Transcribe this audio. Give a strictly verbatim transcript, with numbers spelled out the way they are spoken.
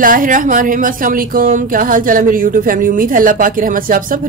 बिस्मिल्लाहिर्रहमानिर्रहीम। अस्सलाम वालेकुम। क्या हाल चाल है मेरी यूट्यूब फैमिली? उम्मीद है अल्लाह पाक की रहमत से आप सब।